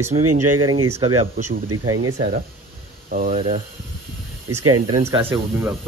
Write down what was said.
इसमें भी इंजॉय करेंगे, इसका भी आपको शूट दिखाएंगे सारा। और इसका एंट्रेंस कहाँ से वो भी मैं आपको।